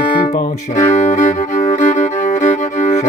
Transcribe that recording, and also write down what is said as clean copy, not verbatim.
Keep on shining.